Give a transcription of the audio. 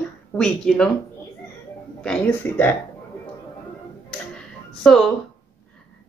Wig, you know. Can you see that? So.